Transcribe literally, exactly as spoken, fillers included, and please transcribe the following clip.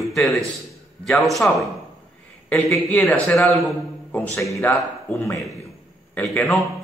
Ustedes ya lo saben, el que quiere hacer algo conseguirá un medio. El que no,